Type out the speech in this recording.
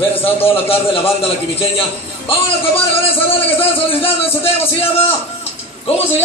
Haber estado toda la tarde la banda La Quimicheña. Vámonos, compadre, con esa rola que están solicitando. Ese tema se llama... ¿Cómo se llama?